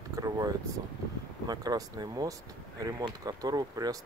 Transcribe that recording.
Открывается на Красный мост, ремонт которого приостановлен.